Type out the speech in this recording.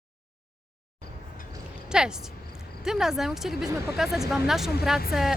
Cześć! Tym razem chcielibyśmy pokazać Wam naszą pracę.